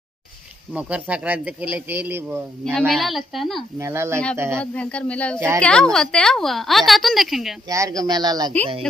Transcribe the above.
मकर संक्रांति के लिए चली वो। यहाँ मेला लगता है ना? मेला लगता है, बहुत भयंकर मेला लगता है। क्या हुआ, क्या हुआ? हाँ, कार्टून देखेंगे। चार को मेला लगता है।